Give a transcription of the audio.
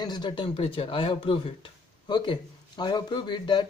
The temperature. I have proved it. Okay, I have proved it that.